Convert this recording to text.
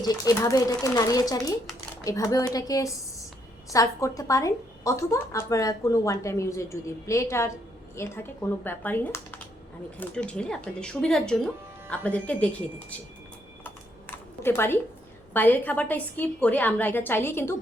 যে এভাবে এটাকে নাড়িয়ে চাড়িয়ে এভাবেও এটাকে সার্ভ করতে পারেন, অথবা আপনারা কোনো ওয়ান টাইম ইউজের যদি প্লেট আর এ থাকে কোনো ব্যাপারই না। আমি এখানে একটু ঢেলে আপনাদের সুবিধার জন্য আপনাদেরকে দেখিয়ে দিচ্ছি। করতে পারি বাইরের খাবারটা স্কিপ করে আমরা এটা চাইলেই কিন্তু।